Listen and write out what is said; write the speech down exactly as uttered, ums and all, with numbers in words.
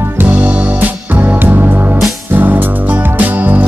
(no speech)